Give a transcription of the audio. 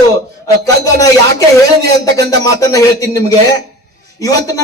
ಕಗ್ಗನ ಯಾಕೆ ಹೇಳಿದೆ ಅಂತಕ್ಕಂಥ ಮಾತನ್ನ ಹೇಳ್ತೀನಿ ನಿಮ್ಗೆ. ಇವತ್ತು.